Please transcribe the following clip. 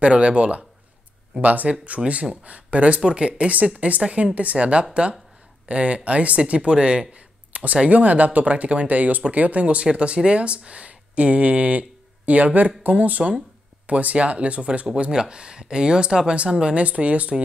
Pero de boda. Va a ser chulísimo. Pero es porque esta gente se adapta a este tipo de... O sea, yo me adapto prácticamente a ellos porque yo tengo ciertas ideas y al ver cómo son, pues ya les ofrezco. Pues mira, yo estaba pensando en esto y esto y